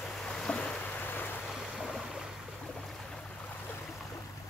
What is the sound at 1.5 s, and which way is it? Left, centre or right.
Waves, centre.